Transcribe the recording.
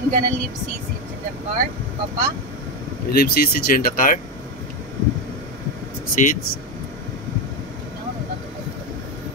I'm gonna leave Sisi to the car, Papa. You leave Sisi in the car? Seeds? No.